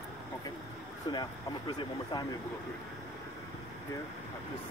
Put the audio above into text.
Okay, so now I'm gonna present one more time and then we'll go through it. Here, I've just